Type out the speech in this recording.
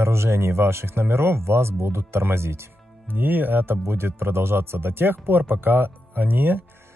Обнаружении ваших номеров вас будут тормозить. И это будет продолжаться до тех пор, пока они